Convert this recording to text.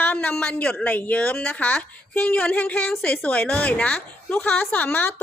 น้ำมันหยดไหลเยิ้มนะคะ เครื่องยนต์แห้งๆ สวยๆเลยนะ ลูกค้าสามารถ